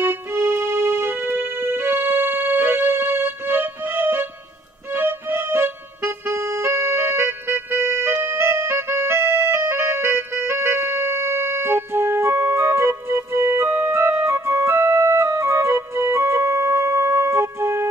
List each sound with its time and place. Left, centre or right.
0.0 s music: right